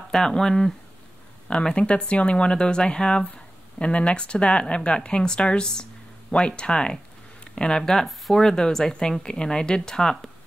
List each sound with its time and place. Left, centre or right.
0.1 s speech: centre